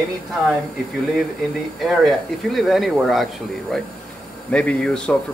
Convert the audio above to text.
Anytime if you live in the area, if you live anywhere actually, right? Maybe you suffer.